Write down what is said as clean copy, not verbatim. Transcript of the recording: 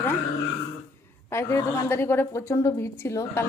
পাইকারি দোকানদারি করে প্রচণ্ড ভিড় ছিল। কাল।